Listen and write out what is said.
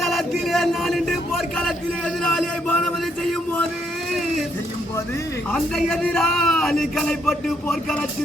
களத்திலே நான் இன்று போர்க்களத்திலே எதிராளியை பானமதை செய்யும் போது அந்த எதிராளி களைப்பட்டு போர்க்களத்தில்.